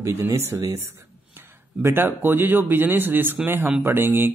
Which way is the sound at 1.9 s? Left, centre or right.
Right.